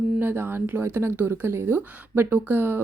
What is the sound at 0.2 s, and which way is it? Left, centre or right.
Speech, right.